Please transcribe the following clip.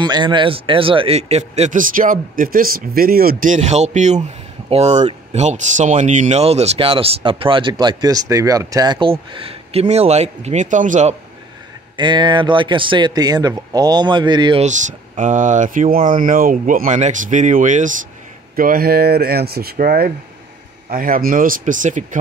And if this video did help you or helped someone you know that's got a project like this they've got to tackle, give me a like, give me a thumbs up. And like I say at the end of all my videos, if you want to know what my next video is, go ahead and subscribe. I have no specific